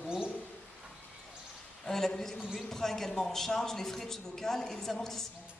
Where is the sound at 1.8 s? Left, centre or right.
Centre.